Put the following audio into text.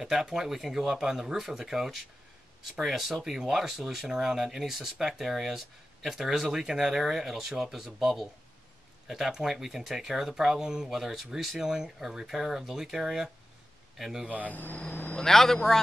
At that point, we can go up on the roof of the coach, spray a soapy water solution around on any suspect areas. If there is a leak in that area, it'll show up as a bubble. At that point, we can take care of the problem, whether it's resealing or repair of the leak area, and move on. Well, now that we're on